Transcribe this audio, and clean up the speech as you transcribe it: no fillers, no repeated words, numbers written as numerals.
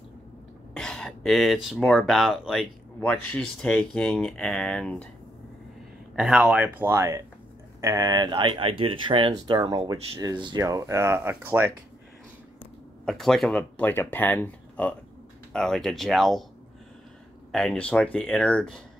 It's more about like what she's taking and how I apply it. And I do the transdermal, which is, you know, a click of a pen, like a gel, and you swipe the innard.